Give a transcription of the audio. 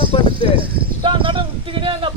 பண்ணுது? நட விட்டுக்கினே.